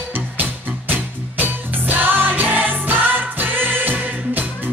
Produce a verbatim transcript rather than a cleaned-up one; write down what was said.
Wstaje z martwych.